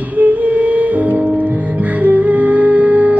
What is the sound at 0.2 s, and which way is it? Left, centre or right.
Music, right.